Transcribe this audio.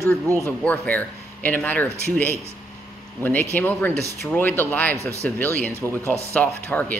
Rules of warfare in a matter of 2 days. When they came over and destroyed the lives of civilians, what we call soft targets.